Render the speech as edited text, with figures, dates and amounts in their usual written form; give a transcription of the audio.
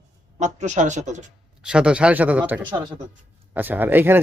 মাত্র 7,500। 7,500 টাকা। 7,500। আচ্ছা, আর এখানে।